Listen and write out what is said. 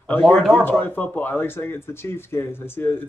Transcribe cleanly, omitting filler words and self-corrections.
I like Detroit football. I like saying it's the Chiefs case. I see it.